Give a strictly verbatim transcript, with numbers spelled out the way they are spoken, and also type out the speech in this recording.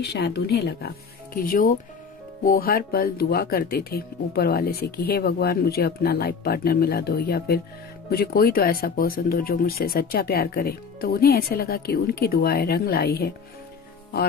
शायद उन्हें लगा कि जो वो हर पल दुआ करते थे ऊपर वाले से कि हे भगवान, मुझे अपना लाइफ पार्टनर मिला दो या फिर मुझे कोई तो ऐसा पर्सन दो जो मुझसे सच्चा प्यार करे, तो उन्हें ऐसे लगा कि उनकी दुआएं रंग लाई है। और।